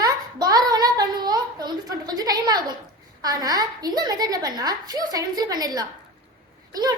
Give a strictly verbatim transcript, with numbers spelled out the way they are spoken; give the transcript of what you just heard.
பாரோலாம் பண்ணுவோம், கொஞ்சம் கொஞ்சம் டைம் ஆகும். ஆனால் இந்த மெத்தடில் பண்ணால் ஃபியூ செகண்ட்ஸில் பண்ணிடலாம். நீங்கள்.